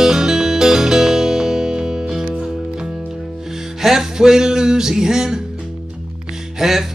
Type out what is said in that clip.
Halfway to Louisiana, halfway.